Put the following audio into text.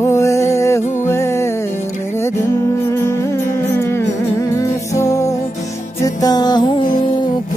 खोए हुए मेरे दिन, सोचता हूँ।